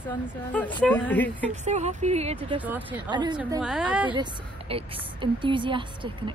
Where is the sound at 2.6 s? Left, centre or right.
Centre.